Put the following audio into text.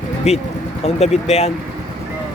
Beat. Honda Beat ba yan?